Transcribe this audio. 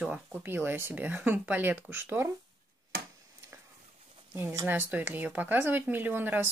Все, купила я себе палетку «Шторм». Я не знаю, стоит ли ее показывать миллион раз.